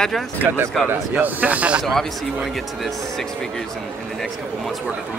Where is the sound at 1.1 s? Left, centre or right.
Right.